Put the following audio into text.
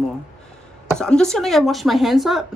So I'm just gonna go wash my hands up.